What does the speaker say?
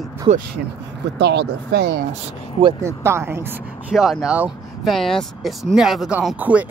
Pushing with all the fans, with the things, y'all know, fans, it's never gonna quit.